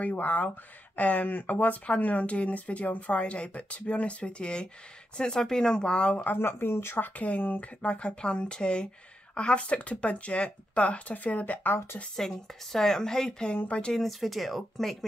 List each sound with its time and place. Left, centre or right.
0.0 s speech: left
6.3 s speech: left
7.8 s speech: left
12.2 s a woman's voice: centre; by 13.9 s left
13.9 s speech: centre